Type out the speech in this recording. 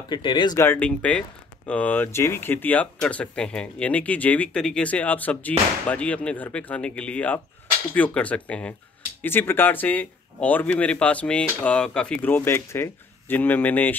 आपके terrace gardening पे जैविक खेती आप कर सकते हैं, यानी कि जैविक तरीके से आप सब्जी भाजी अपने घर पे खाने के लिए आप उपयोग कर सकते हैं। इसी प्रकार से और भी मेरे पास में काफ़ी ग्रो बैग थे जिनमें मैंने